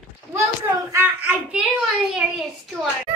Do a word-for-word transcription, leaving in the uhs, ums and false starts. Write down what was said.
Welcome. I, I didn't want to hear your story.